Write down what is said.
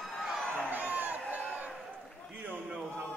You don't know how